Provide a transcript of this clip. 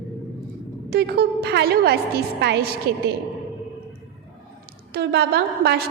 তুই খুব ভালোবাসতিস পায়েস খেতে। তোর বাবা বাস।